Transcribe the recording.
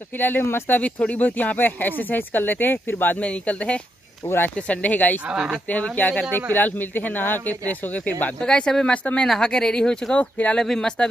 तो फिलहाल मस्त अभी थोड़ी बहुत यहाँ पे एक्सरसाइज कर लेते हैं, फिर बाद में निकलते हैं। और आज तो संडे है गाइस, तो देखते हैं अभी क्या करते हैं। फिलहाल मिलते हैं नहा के फ्रेश हो गए फिर बाद। तो गाइस अभी मस्त मैं नहा के रेडी हो चुका हूँ। फिलहाल अभी मस्त।